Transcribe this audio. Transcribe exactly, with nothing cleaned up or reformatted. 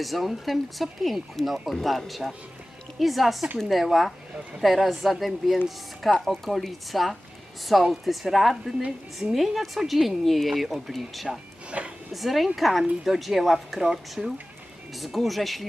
Horyzontem, co piękno otacza. I zasłynęła teraz zadębińska okolica. Sołtys radny zmienia codziennie jej oblicza. Z rękami do dzieła wkroczył, wzgórze śliwkowe.